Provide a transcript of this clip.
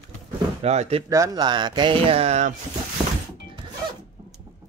Rồi tiếp đến là cái.